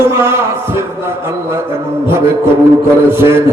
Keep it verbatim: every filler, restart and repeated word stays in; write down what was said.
তোমার সেজদা আল্লাহ এমন ভাবে কবুল করেছেন।